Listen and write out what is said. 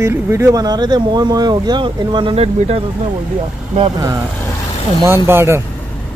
Video बना रहे थे, मोए मोए हो गया, इन 100 मीटर उसने बोल दिया। मैं Oman border.